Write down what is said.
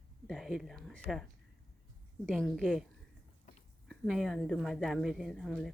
Dahil lang sa dengue. Ngayon, dumadami rin ang